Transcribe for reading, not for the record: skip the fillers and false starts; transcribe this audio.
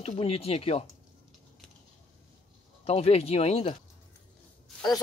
Muito bonitinho aqui, ó. Tão verdinho ainda. Olha só.